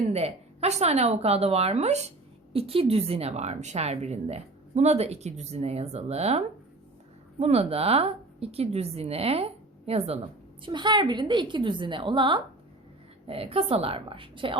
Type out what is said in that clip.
Birinde kaç tane avokado varmış? İki düzine varmış her birinde. Buna da iki düzine yazalım. Buna da iki düzine yazalım. Şimdi her birinde iki düzine olan kasalar var.